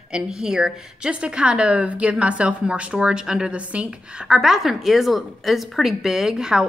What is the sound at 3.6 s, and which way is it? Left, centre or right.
Speech, right.